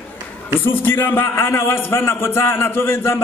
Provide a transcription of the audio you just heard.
Nsufikiri amba ana wasi vani nakotsaha natsovendza amba.